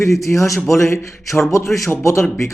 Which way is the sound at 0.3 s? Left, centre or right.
Left.